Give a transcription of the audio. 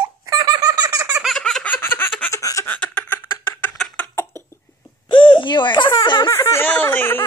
You are so silly.